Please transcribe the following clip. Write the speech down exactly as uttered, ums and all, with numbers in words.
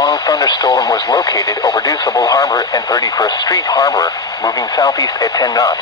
Thunderstorm was located over DuSable Harbor and thirty-first Street Harbor, moving southeast at ten knots.